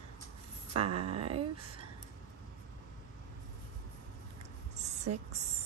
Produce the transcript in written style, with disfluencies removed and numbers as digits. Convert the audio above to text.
5, 6,